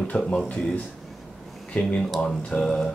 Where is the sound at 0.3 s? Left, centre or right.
Centre.